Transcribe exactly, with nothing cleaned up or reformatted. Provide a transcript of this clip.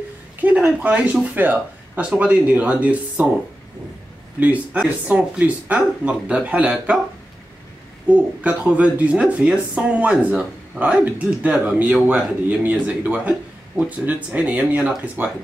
كاين اللي غيبقى يشوف فيها. اشنو غادي ندير؟ غندير cent plus un، ندير cent plus un نردها بحال هكا، و تسعة وتسعين هي cent moins un. راه بدلت دابا، مية وواحد هي مية زائد واحد، و تسعة وتسعين هي مية ناقص واحد.